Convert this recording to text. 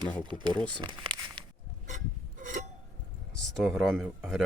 Купоросу. 100 грамів.